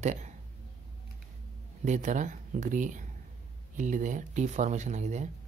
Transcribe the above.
ಮತ್ತು ಇದೇ ಥರ ಇಲ್ಲಿದೆ, ಟಿ ಫಾರ್ಮೇಷನ್ ಆಗಿದೆ.